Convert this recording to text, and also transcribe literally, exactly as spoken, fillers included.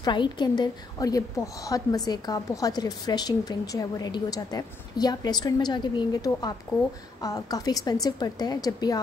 Sprite के अंदर, और ये बहुत मज़े का, बहुत रिफ़्रेशिंग ड्रिंक जो है वो रेडी हो जाता है। या आप रेस्टोरेंट में जाके पियेंगे तो आपको काफ़ी एक्सपेंसिव पड़ता है। जब भी आप।